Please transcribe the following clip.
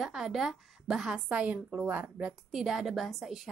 ada bahasa yang keluar. Berarti tidak ada bahasa isyarat.